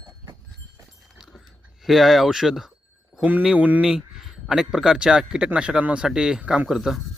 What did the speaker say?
हे आहे औषध हुमणी उन्नी अनेक प्रकारच्या कीटकनाशकांसाठी काम करतं.